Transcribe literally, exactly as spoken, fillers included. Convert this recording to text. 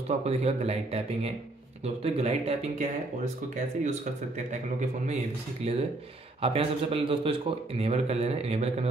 दोस्तों आपको दिखेगा ग्लाइड टैपिंग है। दोस्तों ग्लाइड टैपिंग क्या है और इसको कैसे यूज़ कर सकते हैं टेक्नो के फ़ोन में, ये भी सीख लीजिए। आप यहाँ सबसे पहले दोस्तों इसको इनेबल कर लेना। इनेबल करने।